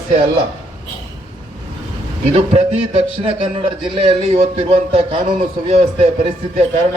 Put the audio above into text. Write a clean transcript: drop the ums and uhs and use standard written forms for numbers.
ಅಲ್ಲ ಇದು. ಪ್ರತಿ ದಕ್ಷಿಣ ಕನ್ನಡ ಜಿಲ್ಲೆಯಲ್ಲಿ ಇವತ್ತಿರುವಂತಹ ಕಾನೂನು ಸುವ್ಯವಸ್ಥೆಯ ಪರಿಸ್ಥಿತಿಯ ಕಾರಣ.